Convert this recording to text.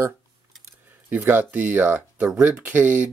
You've got the rib cage.